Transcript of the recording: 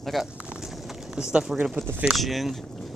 I got the stuff we're gonna put the fish in.